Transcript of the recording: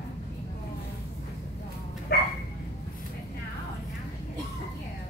But now she is you.